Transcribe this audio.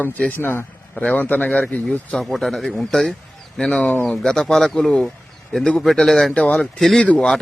చేసిన రేవంత్ అన్న గారికి యూత్ సపోర్ట్ అనేది ఉంటుంది. నేను గత పాలకులు ఎందుకు పెట్టలేదంటే వాళ్ళకి తెలీదు. ఆ.